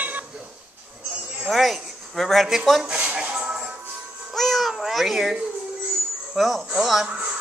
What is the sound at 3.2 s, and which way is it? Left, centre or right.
Music, right.